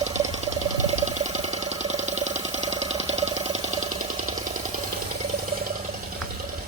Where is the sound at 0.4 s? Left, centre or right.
Right.